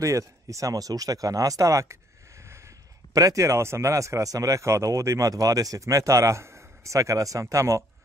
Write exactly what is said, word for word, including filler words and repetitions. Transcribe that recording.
I samo se ušteka nastavak. Pretjerao sam danas kada sam rekao da ovdje ima dvadeset metara. Sad kada sam tamo.